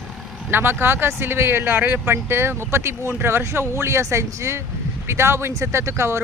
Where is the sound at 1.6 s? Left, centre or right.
Right.